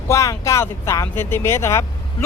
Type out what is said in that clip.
กว้าง 93 เซนติเมตรนะครับ